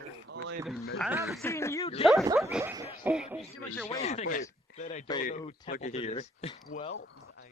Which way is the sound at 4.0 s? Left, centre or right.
Left.